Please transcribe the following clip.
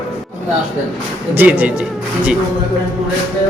আসবেন। জি জি জি জি। মনে করেন।